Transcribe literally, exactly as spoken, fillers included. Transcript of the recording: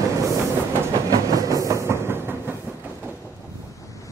(no speech)